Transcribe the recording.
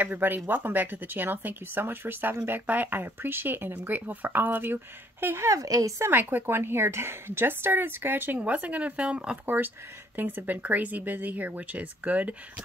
Everybody, welcome back to the channel. Thank you so much for stopping back by. I appreciate and I'm grateful for all of you. Hey, have a semi-quick one here. Just started scratching. Wasn't going to film, of course. Things have been crazy busy here, which is good.